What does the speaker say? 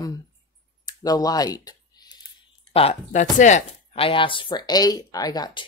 the light. But that's it. I asked for 8. I got 2.